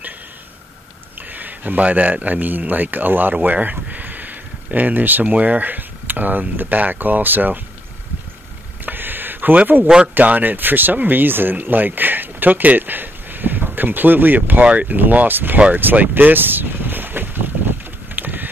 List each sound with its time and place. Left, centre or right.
1.3 s speech: right
3.4 s a sound: right
5.2 s speech: right
8.8 s a sound: right
10.1 s speech: right
15.7 s boat: right